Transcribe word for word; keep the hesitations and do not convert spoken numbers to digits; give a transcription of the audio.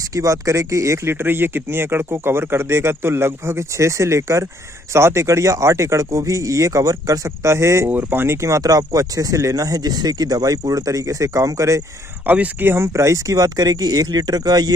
इसकी बात करें कि एक लीटर ये कितनी एकड़ को कवर कर देगा, तो लगभग छः से लेकर सात एकड़ या आठ एकड़ को भी ये कवर कर सकता है। और पानी की मात्रा आपको अच्छे से लेना है जिससे कि दवाई पूर्ण तरीके से काम करे। अब इसकी हम प्राइस की बात करें कि एक लीटर का ये।